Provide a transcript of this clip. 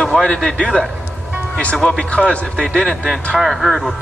Why did they do that? He said, well, because if they didn't, the entire herd would